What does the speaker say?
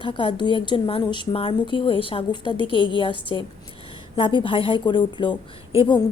থাকা দুই একজন মানুষ মারমুখী হয়ে সাগুফতার দিকে এগিয়ে আসছে। লাবিব হাই হাই করে উঠল এবং।